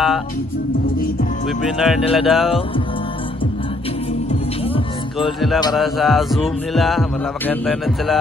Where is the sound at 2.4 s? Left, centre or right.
Centre.